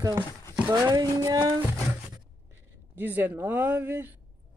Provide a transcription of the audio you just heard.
Campanha 19.